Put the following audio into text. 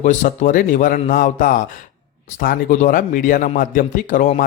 કોઈ સત્વરે નિવારણ ન આવતા સ્થાનિકો દ્વારા મીડિયાના માધ્યમથી કરવામાં.